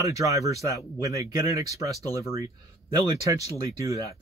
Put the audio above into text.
Of drivers that when they get an express delivery, they'll intentionally do that.